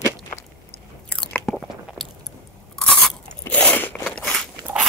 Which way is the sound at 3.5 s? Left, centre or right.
Left.